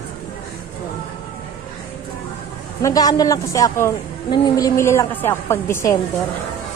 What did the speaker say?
Nag-aano lang kasi ako, namimili-mili lang kasi ako pag December.